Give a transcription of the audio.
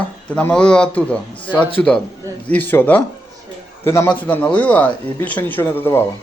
Ти нам налила оттуда, Да. отсюда. Да. І все, да? Ти нам отсюда налила і більше нічого не додавала.